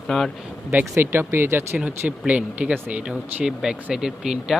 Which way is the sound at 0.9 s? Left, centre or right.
Right.